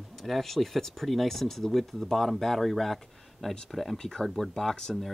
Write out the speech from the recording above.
It actually fits pretty nice into the width of the bottom battery rack, and I just put an empty cardboard box in there.